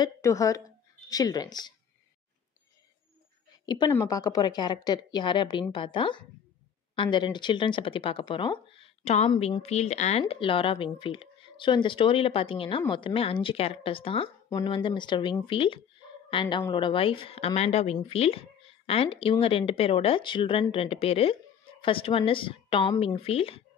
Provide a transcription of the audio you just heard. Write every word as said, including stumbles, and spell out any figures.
To her childrens. இப்போ நம்ம பார்க்க போகிற கேரக்டர் யார் அப்படின்னு பார்த்தா அந்த ரெண்டு சில்ட்ரன்ஸை பற்றி பார்க்க போகிறோம், Tom Wingfield and Laura Wingfield. So இந்த ஸ்டோரியில் பார்த்தீங்கன்னா மொத்தமே அஞ்சு கேரக்டர்ஸ் தான். ஒன்று வந்து மிஸ்டர் விங்ஃபீல்ட் அண்ட் அவங்களோட ஒய்ஃப் அமாண்டா விங்ஃபீல்ட் அண்ட் இவங்க ரெண்டு பேரோட சில்ட்ரன் ரெண்டு பேர். First one is Tom Wingfield.